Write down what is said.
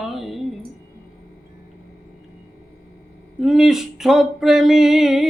নিষ্ঠ প্রেমিক।